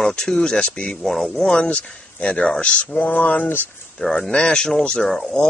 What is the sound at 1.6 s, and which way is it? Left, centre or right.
Speech, left.